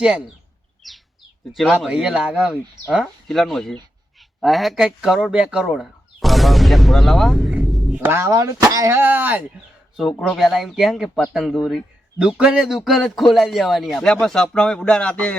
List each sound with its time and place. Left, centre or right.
0.8 s a man's voice: centre
3.0 s a man's voice: centre
7.5 s a sound: centre
8.1 s speech: right
8.4 s speech: right
9.0 s speech: right
10.0 s a man's voice: centre